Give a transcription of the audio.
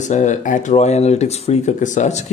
@RoyAnalyticsFree करके search.